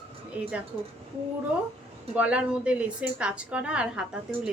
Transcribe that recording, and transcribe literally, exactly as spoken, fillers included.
এই দেখো, পুরো গলার মধ্যে লেসের কাজ করা আর হাতাতেও।